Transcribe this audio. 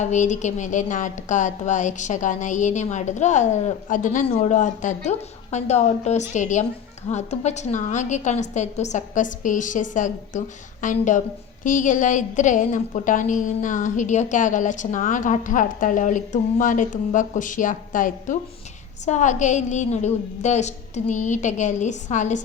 ವೇದಿಕೆ ಮೇಲೆ ನಾಟಕ ಅಥವಾ ಯಕ್ಷಗಾನ ಏನೇ ಮಾಡಿದ್ರು ಅದನ್ನು ನೋಡುವಂಥದ್ದು ಒಂದು ಔಟ್ಡೋರ್ ಸ್ಟೇಡಿಯಂ. ತುಂಬ ಚೆನ್ನಾಗಿ ಕಾಣಿಸ್ತಾ ಇತ್ತು, ಸಖತ್ ಸ್ಪೇಷಿಯಸ್ ಆಗಿತ್ತು. ಆ್ಯಂಡ್ ಹೀಗೆಲ್ಲ ಇದ್ದರೆ ನಮ್ಮ ಪುಟಾಣಿನ ಹಿಡಿಯೋಕ್ಕೆ ಆಗಲ್ಲ, ಚೆನ್ನಾಗಿ ಆಟ ಆಡ್ತಾಳೆ, ಅವಳಿಗೆ ತುಂಬ ಅಂದರೆ ತುಂಬ ಖುಷಿ ಆಗ್ತಾಯಿತ್ತು. ಸೊ ಹಾಗೆ ಇಲ್ಲಿ ನೋಡಿ ಉದ್ದ ಎಷ್ಟು ನೀಟಾಗಿ ಅಲ್ಲಿ ಸಾಲು.